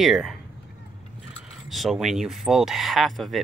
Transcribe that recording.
Here. So when you fold half of it